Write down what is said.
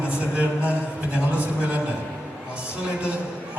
ഇന്നസെന്റേട്ടനെ ഇപ്പം ഞങ്ങളുടെ സിനിമയിൽ തന്നെ അസലായിട്ട്.